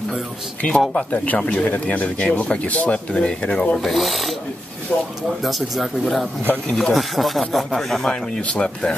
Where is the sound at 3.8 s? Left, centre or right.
Centre.